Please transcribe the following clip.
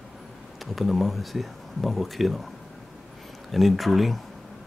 Open the mouth and see. Mouth okay no? Any drooling?